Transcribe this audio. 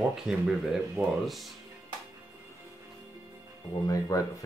What came with it was 1 megabyte of